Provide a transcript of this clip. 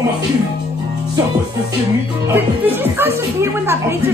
Did you guys just hear when that beat just